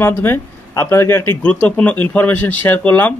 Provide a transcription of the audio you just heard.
মাধ্যমে আপনাদেরকে একটি গুরুত্বপূর্ণ ইনফরমেশন শেয়ার করলাম।